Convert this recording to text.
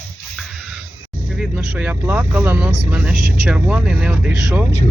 Видно, що я плакала, нос в мене ще червоний, не одійшов.